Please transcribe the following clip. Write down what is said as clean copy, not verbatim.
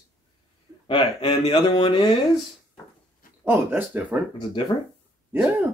All right, and the other one is... Oh, that's different. Is it different? Yeah.